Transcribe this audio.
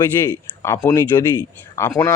যে আপনি যদি আপনার।